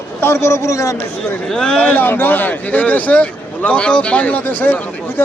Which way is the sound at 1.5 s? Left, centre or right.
Centre.